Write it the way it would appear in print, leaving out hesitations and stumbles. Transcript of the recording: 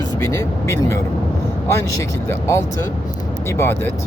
Bini bilmiyorum. Aynı şekilde 6 ibadet.